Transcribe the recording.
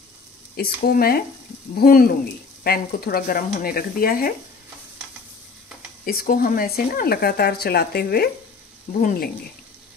इसको मैं भून लूंगी। पैन को थोड़ा गर्म होने रख दिया है। इसको हम ऐसे ना लगातार चलाते हुए भून लेंगे।